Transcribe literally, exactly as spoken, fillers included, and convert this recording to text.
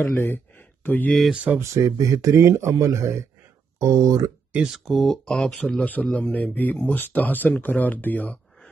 ले तो ये सबसे बेहतरीन अमल है और इसको आप सल्लल्लाहु अलैहि वसल्लम ने भी मुस्तहसन करार दिया।